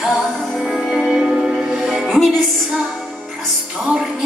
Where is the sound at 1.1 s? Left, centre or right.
Centre.